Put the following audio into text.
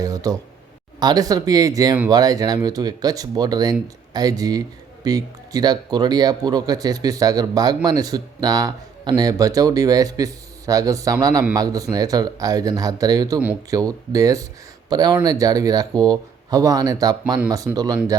હતો. આડેસર પીઆઈ જેમ વાળાએ જણાવ્યું હતું કે Kutch border range IGP Chirag Kordia, પૂર્વ કચ્છ એસપી સાગર બાગમારની સૂચના અને ભચાઉ ડીવાયએસપી સાગર સામળાના માર્ગદર્શન હેઠળ આયોજન હાથ ધરાયું હતું. મુખ્ય ઉદ્દેશ પર્યાવરણને જાળવી રાખવો, હવા અને તાપમાનમાં સંતુલન.